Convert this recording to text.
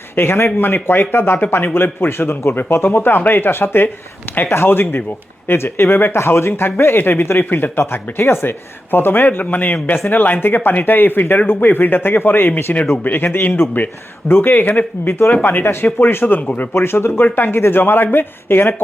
এখানে মানে কয়েকটা ধাপে পানিগুলো পরিশোধন করবে। প্রথমত আমরা এটার সাথে একটা হাউজিং দিব, এই যে এভাবে একটা হাউজিং থাকবে, এটার ভিতরে এই ফিল্টারটা থাকবে, ঠিক আছে। প্রথমে মানে বেসিনের লাইন থেকে পানিটা এই ফিল্টারে ঢুকবে, এই ফিল্টার থেকে পরে এই মেশিনে ঢুকবে, এখান থেকে ইন ঢুকবে, ঢুকে এখানে ভিতরে পানিটা সে পরিশোধন করবে, পরিশোধন করে টাঙ্কিতে জমা রাখবে। এখানে।